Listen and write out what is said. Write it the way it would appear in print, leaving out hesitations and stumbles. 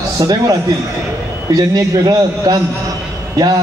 सदैव राहतील की ज्यांनी एक वेगळं काम या.